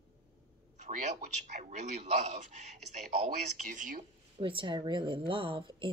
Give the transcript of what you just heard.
Korea, which I really love, is they always give you Which I really love.